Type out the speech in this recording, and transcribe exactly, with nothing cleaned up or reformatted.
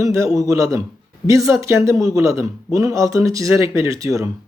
Ve uyguladım. Bizzat kendim uyguladım. Bunun altını çizerek belirtiyorum.